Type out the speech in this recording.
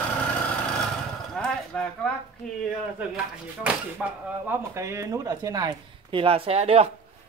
Đấy, và các bác khi dừng lại thì các bác chỉ bóp một cái nút ở trên này thì là sẽ được.